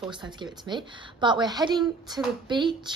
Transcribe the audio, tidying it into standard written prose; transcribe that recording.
Forced her to give it to me. But we're heading to the beach.